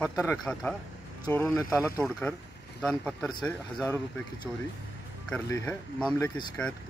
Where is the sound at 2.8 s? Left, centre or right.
Centre.